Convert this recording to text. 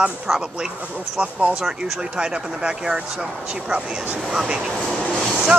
Probably. Little fluff balls aren't usually tied up in the backyard, so she probably is. Huh, baby? So.